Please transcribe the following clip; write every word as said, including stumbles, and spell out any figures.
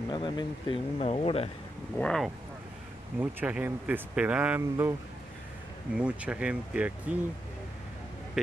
Aproximadamente una hora. ¡Wow! Mucha gente esperando, mucha gente aquí.